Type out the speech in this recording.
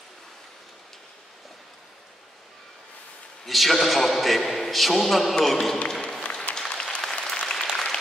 西方変わって湘南の海。